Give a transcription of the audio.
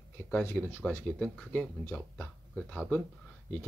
객관식이든 주관식이든 크게 문제 없다. 그래서 답은 이게.